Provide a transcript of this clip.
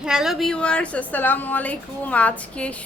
Hello viewers, আসসালামু আলাইকুম। আজকে